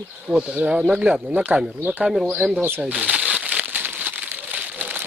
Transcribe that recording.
Вот, наглядно, на камеру М21.